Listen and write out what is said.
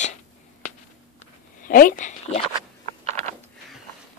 Right? Yeah.